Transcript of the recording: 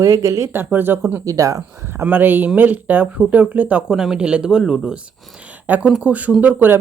হয়ে গেলে তারপর যখন এটা আমার এই মিল্কটা ফুটে উঠলে তখন আমি ঢেলে দেবো নুডলস। এখন খুব সুন্দর করে।